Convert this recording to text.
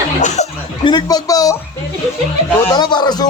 Binigbag ba oh? Puta na, para.